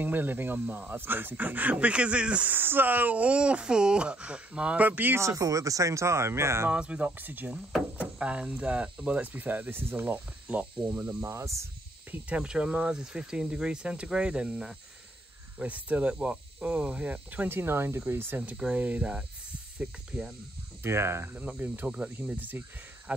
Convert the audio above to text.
We're living on Mars, basically. Because it's so awful, but beautiful at the same time, yeah. Mars with oxygen. And, well, let's be fair, this is a lot, lot warmer than Mars. Peak temperature on Mars is 15 degrees centigrade, and we're still at what? Oh, yeah, 29 degrees centigrade at 6 p.m. Yeah. I'm not going to talk about the humidity.